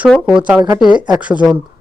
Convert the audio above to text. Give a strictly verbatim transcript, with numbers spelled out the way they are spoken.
ও চারঘাটে একশো জন।